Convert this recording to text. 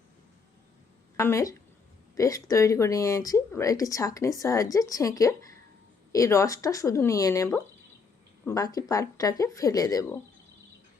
আমের পেস্ট তৈরি করে নিয়েছি। এবার একটি ছাঁকনির সাহায্যে ছেঁকে এই রসটা শুধু নিয়ে নেব, বাকি পাল্পটাকে ফেলে দেব।